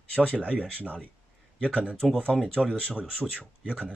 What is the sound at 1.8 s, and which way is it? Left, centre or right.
Speech, left.